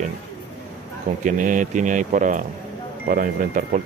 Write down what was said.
quién tiene ahí para enfrentar por